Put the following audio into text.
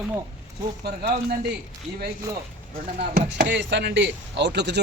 సూపర్గా ఉందండి. ఈ వెహికల్ 2.5 లక్షకే ఇస్తానండి. అవుట్లుక్.